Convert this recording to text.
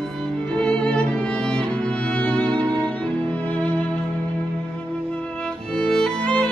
(no speech)